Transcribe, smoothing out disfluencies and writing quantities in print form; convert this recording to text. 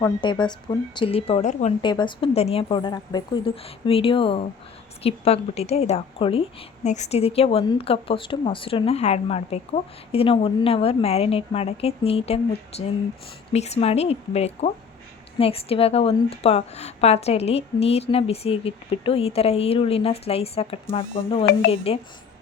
1 table spoon chilli powder, 1 table spoon ಧನಿಯಾ powder ಹಾಕಬೇಕು. ಇದು video skip ಆಗಿಬಿಟ್ಟಿದೆ, ಇದು ಹಾಕ್ಕೊಳ್ಳಿ. ನೆಕ್ಸ್ಟ್ ಇದಕ್ಕೆ 1 ಕಪ್ಪಷ್ಟು ಮೊಸರನ್ನ ಆ್ಯಡ್ ಮಾಡಬೇಕು. ಇದನ್ನು 1 ಅವರ್ ಮ್ಯಾರಿನೇಟ್ ಮಾಡೋಕ್ಕೆ ನೀಟಾಗಿ ಮುಚ್ಚಿ ಮಿಕ್ಸ್ ಮಾಡಿ ಇಡಬೇಕು. ನೆಕ್ಸ್ಟ್ ಇವಾಗ ಒಂದು ಪಾತ್ರೆಯಲ್ಲಿ ನೀರನ್ನ ಬಿಸಿಗಿಟ್ಬಿಟ್ಟು ಈ ಥರ ಈರುಳ್ಳಿನ ಸ್ಲೈಸಾಗಿ ಕಟ್ ಮಾಡಿಕೊಂಡು ಒಂದು ಗೆಡ್ಡೆ.